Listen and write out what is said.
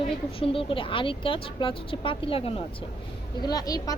খুব সুন্দর করে আরি কাজ প্লাস হচ্ছে পাতি লাগানো আছে। এগুলা এই।